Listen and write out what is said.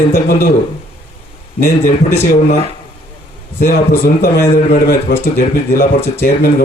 ఇంతకుముందు నేను జడ్పీటీసీగా ఉన్నా, సేమ్ అప్పుడు సునీత మహేందర్ రెడ్డి మేడమే ఫస్ట్ జడ్పీ జిల్లా పరిషత్ చైర్మన్గా.